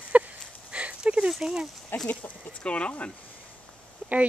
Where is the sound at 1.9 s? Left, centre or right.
Left.